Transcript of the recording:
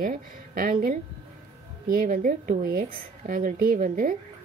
Angle A வந்து 2x, angle D வந்து